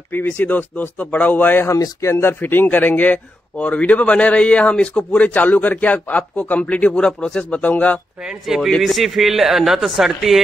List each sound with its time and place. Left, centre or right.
0.1 s speech: left
1.7 s speech: left
2.4 s speech: left
8.3 s a man's voice: centre